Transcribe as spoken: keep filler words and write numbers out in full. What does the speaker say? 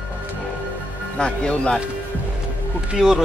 না কেউ নাই, কুটিও।